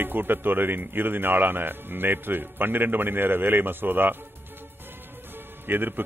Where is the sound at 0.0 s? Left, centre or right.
Right.